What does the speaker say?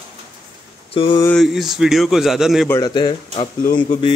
तो इस वीडियो को ज़्यादा नहीं बढ़ाते हैं, आप लोगों को भी।